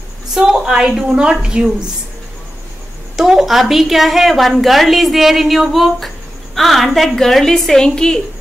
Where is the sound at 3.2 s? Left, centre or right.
Centre.